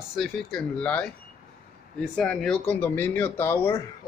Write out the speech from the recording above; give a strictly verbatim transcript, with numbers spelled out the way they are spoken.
Pacific and Life. It's a new condominium tower.